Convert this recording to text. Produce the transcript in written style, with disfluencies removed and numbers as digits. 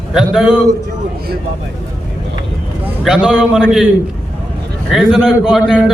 పెద్దలు, గతంలో మనకి రీజనల్ కోఆర్డినేటర్.